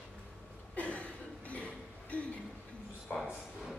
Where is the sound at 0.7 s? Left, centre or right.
Left.